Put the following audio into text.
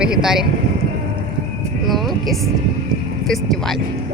Гітарі. Ну, якийсь фестиваль.